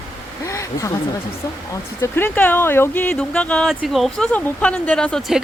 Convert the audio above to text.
다 가져가셨어? 아, 진짜. 그러니까요. 여기 농가가 지금 없어서 못 파는 데라서 제가.